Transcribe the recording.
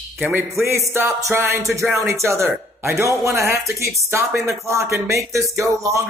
Can we please stop trying to drown each other? I don't want to have to keep stopping the clock and make this go longer.